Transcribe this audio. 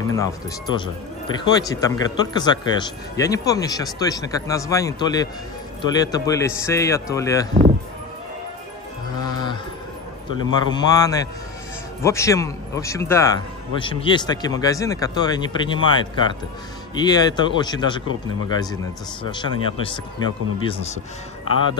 Терминалов, то есть тоже приходите, и там говорят, только за кэш. Я не помню сейчас точно, как название, то ли это были Сея, то ли Маруманы. В общем, да. В общем, есть такие магазины, которые не принимают карты. И это очень даже крупные магазины. Это совершенно не относится к мелкому бизнесу. А